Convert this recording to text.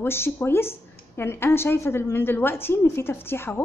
وشي كويس. يعني أنا شايفه من دلوقتي ان في تفتيح اهو.